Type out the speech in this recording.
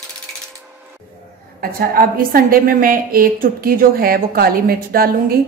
अच्छा, अब इस अंडे में मैं एक चुटकी जो है वो काली मिर्च डालूंगी।